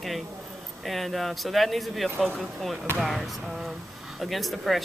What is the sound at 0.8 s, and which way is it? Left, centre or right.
Speech, centre.